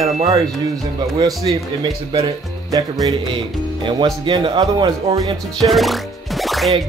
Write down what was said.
Amarii's using, but we'll see if it makes a better decorated egg. And once again, the other one is Oriental Cherry Egg.